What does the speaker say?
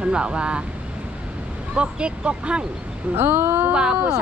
ພິ່ນເວົ້າວ່າ ກົກຈິກກົກຮັງ ຜູ້ບ່າວຜູ້ສ